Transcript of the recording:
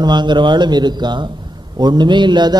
வாங்குறவாளும் இருக்கா, ஒண்ணுமே இல்லாத.